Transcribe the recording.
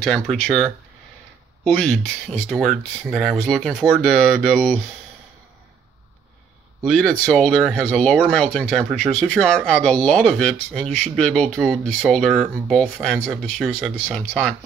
Temperature. Lead is the word that I was looking for. The leaded solder has a lower melting temperature, so if you add a lot of it, you should be able to desolder both ends of the fuse at the same time.